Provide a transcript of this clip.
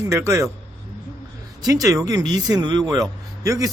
될 거예요. 진짜 여기 미세 누유고요. 여기.